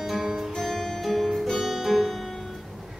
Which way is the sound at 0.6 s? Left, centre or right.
Centre.